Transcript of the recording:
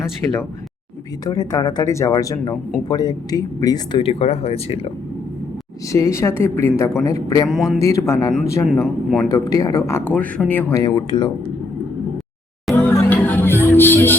ছিল। ভিতরে তাড়াতাড়ি যাওয়ার জন্য উপরে একটি ব্রিজ তৈরি করা হয়েছিল। সেই সাথে বৃন্দাবনের প্রেম মন্দির বানানোর জন্য মণ্ডপটি আরও আকর্ষণীয় হয়ে উঠল।